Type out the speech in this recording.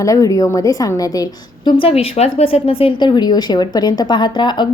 व्हिडिओमध्ये सांगण्यात येईल. तुमचा विश्वास बसत नसेल तर व्हिडिओ शेवटपर्यंत पाहत राहा.